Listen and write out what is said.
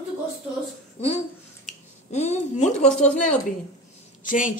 Muito gostoso. Muito gostoso, né, Lobinho? Gente,